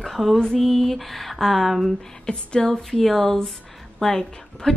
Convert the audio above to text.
Cozy. It still feels like put